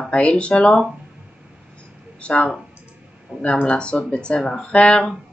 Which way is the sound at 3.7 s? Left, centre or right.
Left.